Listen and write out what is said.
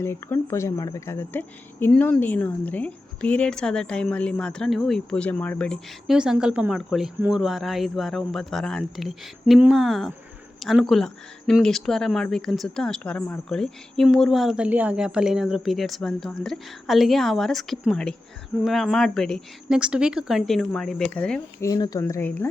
ಇಟ್ಕೊಂಡು ಪೂಜೆ ಮಾಡಬೇಕಾಗತ್ತೆ. ಇನ್ನೊಂದೇನು ಅಂದರೆ, ಪೀರಿಯಡ್ಸ್ ಆದ ಟೈಮಲ್ಲಿ ಮಾತ್ರ ನೀವು ಈ ಪೂಜೆ ಮಾಡಬೇಡಿ. ನೀವು ಸಂಕಲ್ಪ ಮಾಡ್ಕೊಳ್ಳಿ, 3 ವಾರ, 5 ವಾರ, 9 ವಾರ ಅಂಥೇಳಿ. ನಿಮ್ಮ ಅನುಕೂಲ, ನಿಮ್ಗೆ ಎಷ್ಟು ವಾರ ಮಾಡಬೇಕನ್ಸುತ್ತೋ ಅಷ್ಟು ವಾರ ಮಾಡ್ಕೊಳ್ಳಿ. ಈ 3 ವಾರದಲ್ಲಿ ಆ ಗ್ಯಾಪಲ್ಲಿ ಏನಾದರೂ ಪೀರಿಯಡ್ಸ್ ಬಂತು ಅಂದರೆ ಅಲ್ಲಿಗೆ ಆ ವಾರ ಸ್ಕಿಪ್ ಮಾಡಿ, ಮಾಡಬೇಡಿ. Next week continue ಮಾಡಿ ಬೇಕಾದರೆ, ಏನೂ ತೊಂದರೆ ಇಲ್ಲ.